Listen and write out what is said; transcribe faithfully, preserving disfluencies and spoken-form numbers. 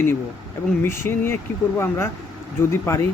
নিব এবং মিশিয়ে নিয়ে কি করব আমরা, যদি পারি।